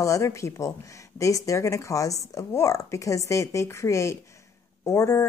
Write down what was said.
Other people, they're going to cause a war because they create order.